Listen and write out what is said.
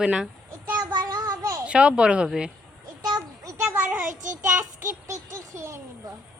না। এটা বড় হবে। সব বড় হবে। এটা বড় হয়েছে, এটা আজকে পেকে খেয়ে নিব।